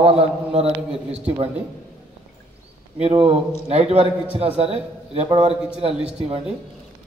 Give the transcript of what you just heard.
కావాలంటున్నారని మీరు లిస్ట్ ఇవ్వండి. మీరు నైట్ వరకు ఇచ్చినా సరే, రేపటి వరకు ఇచ్చిన లిస్ట్ ఇవ్వండి.